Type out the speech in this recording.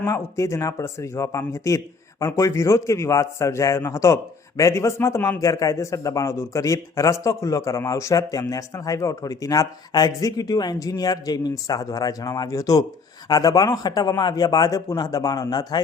ઉત્તેજના પ્રસરી જવા પામી હતી, પણ કોઈ વિરોધ કે વિવાદ સર્જાયો ન હતો. 2 દિવસમાં તમામ ગેરકાયદેસર દબાણો દૂર કરી રસ્તો ખુલ્લો કરવામાં આવશે તેમ national highway ઓથોરિટીના executive engineer Jaymin Shah દ્વારા જણાવવામાં આવ્યું હતું. આ દબાણો હટાવવામાં આવ્યા બાદ પુનઃ દબાણો ન થાય.